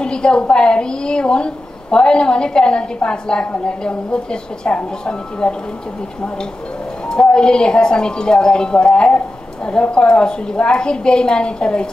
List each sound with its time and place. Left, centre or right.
0.0 s a woman's voice: left
7.1 s a woman's voice: left